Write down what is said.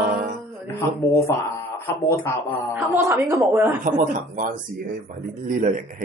嗰啲黑魔法啊、黑魔塔啊，黑魔塔應該冇㗎啦。黑魔塔唔關事嘅，唔係呢類型嘅戲。